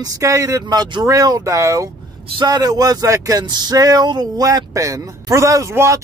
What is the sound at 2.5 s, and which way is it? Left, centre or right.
Speech, right.